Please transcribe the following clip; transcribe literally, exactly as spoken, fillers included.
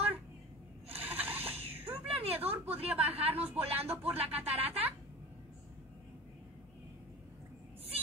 ¿Un planeador podría bajarnos volando por la catarata?